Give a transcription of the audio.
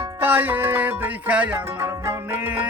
পায়ে দেখাই আমার মনে।